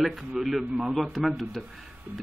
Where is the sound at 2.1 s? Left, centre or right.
Right.